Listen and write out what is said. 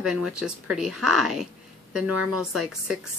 which is pretty high. The normal's like 6.